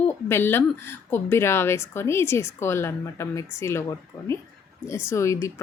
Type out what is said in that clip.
బెల్లం, కొబ్బరి వేసుకొని చేసుకోవాలన్నమాట మిక్సీలో కొట్టుకొని. సో ఇది.